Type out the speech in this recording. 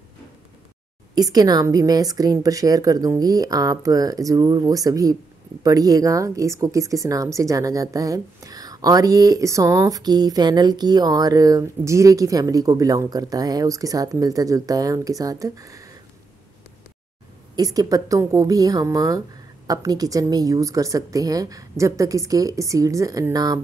इसके नाम भी मैं स्क्रीन पर शेयर कर दूंगी, आप ज़रूर वो सभी पढ़िएगा कि इसको किस किस नाम से जाना जाता है। और ये सौंफ की, फेनल की और जीरे की फैमिली को बिलोंग करता है, उसके साथ मिलता जुलता है उनके साथ। इसके पत्तों को भी हम अपनी किचन में यूज़ कर सकते हैं जब तक इसके सीड्स ना।